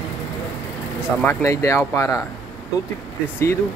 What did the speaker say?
Essa máquina é ideal para todo tipo de tecido.